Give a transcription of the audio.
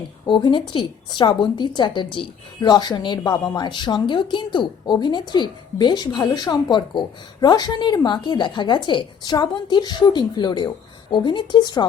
অভিনেত্রী শ্রাবন্তী চ্যাটার্জি। রোশনের বাবা মায়ের সঙ্গেও কিন্তু অভিনেত্রীর বেশ ভালো সম্পর্ক। রোশনের মাকে দেখা গেছে শ্রাবন্তীর শুটিং ফ্লোরেও। অভিনেত্রী।